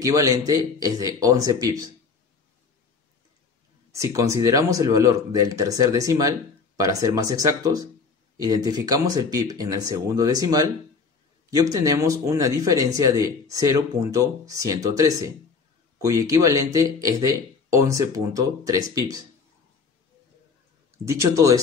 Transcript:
Equivalente es de 11 pips. Si consideramos el valor del tercer decimal, para ser más exactos, identificamos el pip en el segundo decimal y obtenemos una diferencia de 0.113, cuyo equivalente es de 11.3 pips. Dicho todo